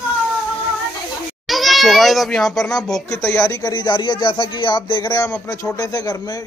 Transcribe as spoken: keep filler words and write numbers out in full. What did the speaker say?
So guys अब यहाँ पर ना भोग की तैयारी करी जा रही है। जैसा कि आप देख रहे हैं हम अपने छोटे से घर में।